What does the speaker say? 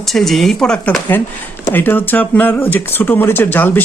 হচ্ছে যে এই প্রোডাক্টটা দেখেন, এটা হচ্ছে আপনার যে ছোট মরিচের ঝাল বেশি।